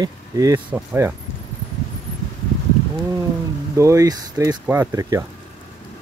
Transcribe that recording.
Isso, olha. 1, 2, 3, 4 aqui, ó.